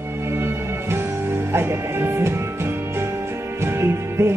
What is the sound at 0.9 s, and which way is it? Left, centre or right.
Music, right.